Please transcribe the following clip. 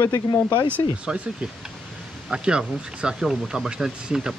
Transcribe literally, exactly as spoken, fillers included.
Vai ter que montar isso aí. É só isso aqui. Aqui, ó, vamos fixar aqui, ó, vou botar bastante cinta.